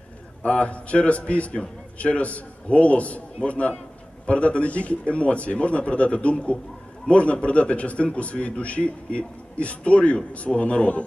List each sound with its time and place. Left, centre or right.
0.4 s a man's voice: left